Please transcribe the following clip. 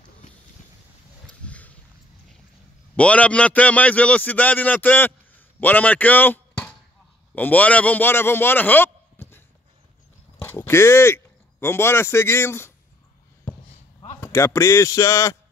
Bora, Natan, mais velocidade, Natan. Bora, Marcão. Vambora, vambora, vambora. Hop. Ok. Vambora, seguindo. Capricha.